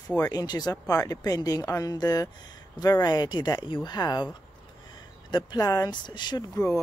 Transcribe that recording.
4 inches apart, depending on the variety that you have. The plants should grow